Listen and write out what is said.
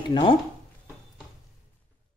No.